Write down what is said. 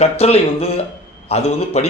கற்றலை வந்து அது வந்து.